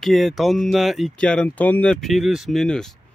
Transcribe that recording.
2 tonna, 2,5 tonna плюс минус.